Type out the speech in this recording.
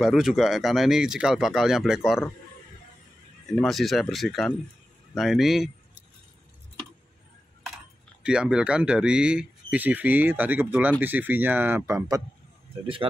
Baru juga karena ini cikal bakalnya Blackcore. Ini masih saya bersihkan. Nah, ini diambilkan dari PCV. Tadi kebetulan PCV-nya bumpet. Jadi sekarang